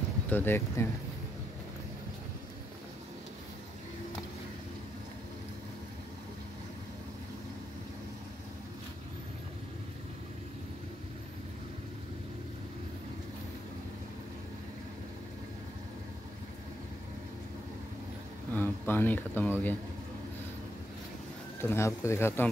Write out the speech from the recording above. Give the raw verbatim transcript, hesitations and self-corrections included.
तो देखते हैं। हाँ, पानी ख़त्म हो गया। तो मैं आपको दिखाता हूँ।